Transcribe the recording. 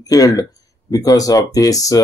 killed because of this.